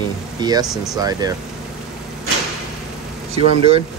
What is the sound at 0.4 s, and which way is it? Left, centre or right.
Speech, centre.